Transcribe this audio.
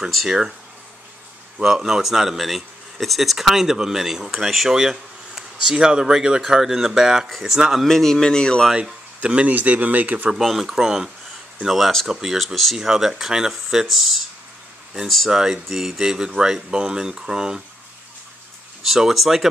Here. Well, no, it's not a mini. It's kind of a mini. Can I show you? See how the regular card in the back? It's not a mini mini like the minis they've been making for Bowman Chrome in the last couple of years, but see how that kind of fits inside the David Wright Bowman Chrome? So it's like a